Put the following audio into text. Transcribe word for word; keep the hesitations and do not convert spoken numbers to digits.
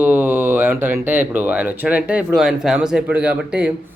ఏమంటారంటే ఇప్పుడు ఆయన వచ్చాడంటే ఇప్పుడు ఆయన ఫేమస్ అయిపోయాడు కాబట్టి.